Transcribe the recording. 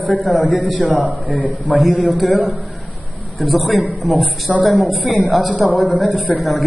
האפקט האנלגטי שלה מהיר יותר. אתם זוכרים, כשאתה נותן מורפין, עד שאתה רואה באמת אפקט אנלגטי.